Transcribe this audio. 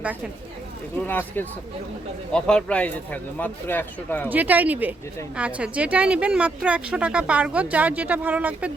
দেখেন। এগুলো আজকে অফার প্রাইসে থাকবে মাত্র 100 টাকা। যেটাই নিবে। যেটাই নিবে। আচ্ছা, যেটাই নেবেন মাত্র 100 টাকা পার গজ। যার যেটা ভালো লাগবে।